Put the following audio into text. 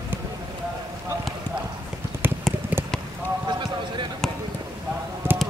Wis Mas tak usir anak buahku.